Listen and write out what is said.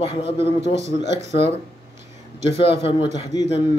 البحر الأبيض المتوسط الأكثر جفافا، وتحديدا.